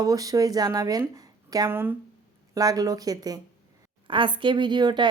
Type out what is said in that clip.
অবশ্যই জানাবেন কেমন লাগলো খেতে। আজকে ভিডিওটা।